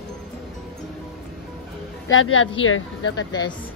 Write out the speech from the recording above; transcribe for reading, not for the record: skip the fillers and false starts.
Love, love here. Look at this.